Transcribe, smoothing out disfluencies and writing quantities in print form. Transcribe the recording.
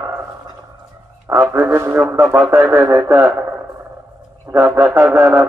আপনি যে নিয়মটা বাতাইলেন এটা যা দেখা যায় না।